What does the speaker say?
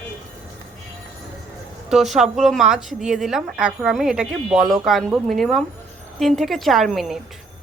তো সবগুলো মাছ দিয়ে দিলাম। এখন আমি এটাকে বলক আনবো মিনিমাম 3 থেকে 4 মিনিট।